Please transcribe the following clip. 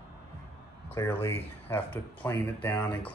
Clearly have to plane it down and